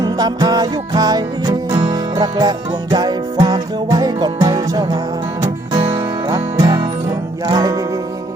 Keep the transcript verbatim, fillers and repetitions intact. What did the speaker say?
ตามอายุไข รักและห่วงใยฝากเธอไว้ก่อนวัยชรา รักและห่วงใย